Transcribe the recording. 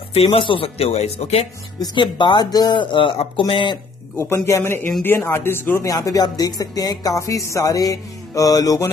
Famous हो सकते हो गाइस। ओके, उसके बाद आपको मैं ओपन किया मैंने Indian artist group, यहाँ पे भी आप देख सकते हैं काफी सारे लोगों ने।